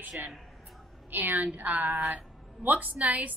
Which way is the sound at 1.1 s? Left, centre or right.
Right.